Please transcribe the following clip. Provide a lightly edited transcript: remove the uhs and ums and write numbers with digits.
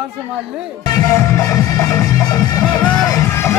संभाल ले।